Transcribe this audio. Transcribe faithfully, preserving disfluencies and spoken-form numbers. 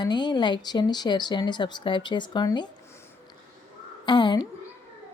Like చేయండి, share చేయండి, subscribe చేసుకోండి. అండ్.